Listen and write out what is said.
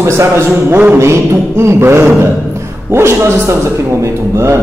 Começar mais um Momento Umbanda. Hoje nós estamos aqui no Momento Umbanda.